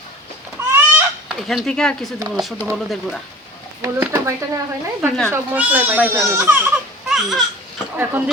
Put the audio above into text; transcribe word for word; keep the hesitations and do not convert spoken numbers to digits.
এখান থেকে আর কিছু দেবো না, শুধু হলুদের গুঁড়া। হলুদটা বাইটা নেওয়া হয় নাই, বাকি সব মশলাই বাইটা নেওয়া হয়েছে। এখন।